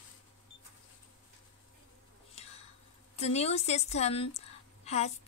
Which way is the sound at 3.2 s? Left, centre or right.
Centre.